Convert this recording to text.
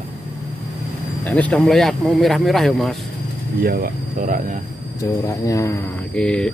Nah, ini sudah mulai mau merah-merah ya Mas. Iya Pak, coraknya. Coraknya. Oke.